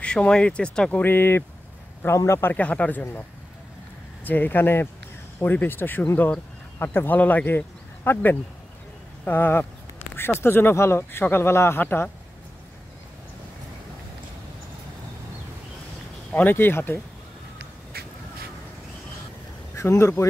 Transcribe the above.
সময় চেষ্টা করি রমনা পার্কে হাঁটার জন্য, যে এখানে পরিবেশটা সুন্দর, হাঁটতে ভালো লাগে, হাঁটবেন, স্বাস্থ্যের জন্য ভালো সকালবেলা হাঁটা। অনেকেই হাঁটে, সুন্দর।